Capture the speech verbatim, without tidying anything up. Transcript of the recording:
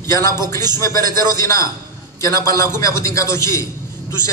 Για να αποκλείσουμε περαιτέρω δεινά και να απαλλαγούμε από την κατοχή. Τους